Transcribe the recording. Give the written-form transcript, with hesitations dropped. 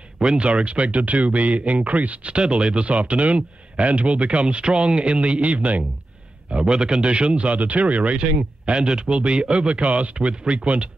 Winds are expected to be increased steadily this afternoon and will become strong in the evening. Weather conditions are deteriorating and it will be overcast with frequent